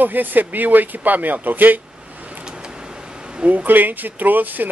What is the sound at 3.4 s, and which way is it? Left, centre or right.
Speech, right.